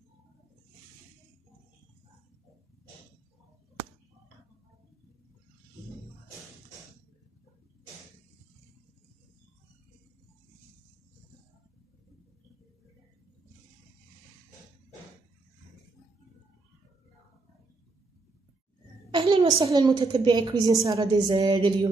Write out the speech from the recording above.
أهلا وسهلا متتبعي Cuisine ساره DZ. اليوم.